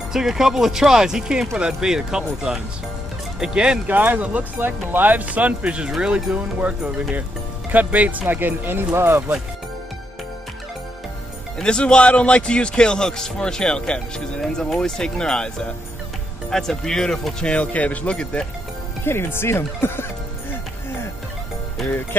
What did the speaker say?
Took a couple of tries. He came for that bait a couple of times. Again, guys, it looks like the live sunfish is really doing work over here. Cut bait's not getting any love. And this is why I don't like to use kale hooks for a channel catfish, because it ends up always taking their eyes out. That's a beautiful channel catfish. Look at that. You can't even see him.